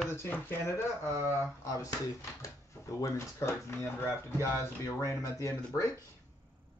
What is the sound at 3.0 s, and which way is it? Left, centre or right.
Speech, left.